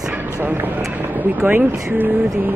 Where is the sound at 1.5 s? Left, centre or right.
Right.